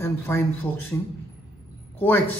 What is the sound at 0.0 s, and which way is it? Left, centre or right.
A man's voice, centre.